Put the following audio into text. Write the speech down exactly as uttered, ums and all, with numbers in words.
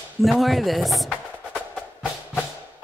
Nor this.